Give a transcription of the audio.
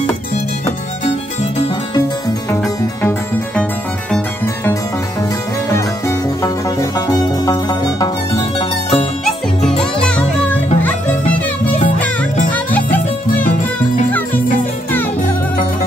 Dicen que el amor a primera vista a veces es bueno, a veces es malo.